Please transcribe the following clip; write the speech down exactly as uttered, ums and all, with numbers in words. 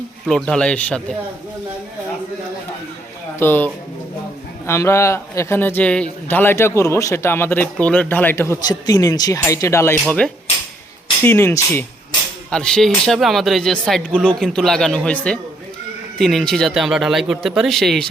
Floor ঢালাইয়ের সাথে। তো আমরা এখানে যে ঢালাইটা করব সেটা আমাদের এই ফ্লোরের ঢালাইটা হচ্ছে তিন ইঞ্চি হাইটে ঢালাই হবে, তিন ইঞ্চি। আর সেই হিসাবে আমাদের এই যে সাইডগুলো কিন্তু লাগানো হয়েছে তিন ইঞ্চি, যাতে আমরা ঢালাই করতে পারি সেই হিসাবে।